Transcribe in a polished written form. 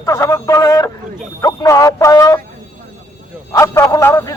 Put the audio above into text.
স্বেচ্ছাসেবক দলের যুগ্ম আহ্বায়ক আশরাফুল আরফি।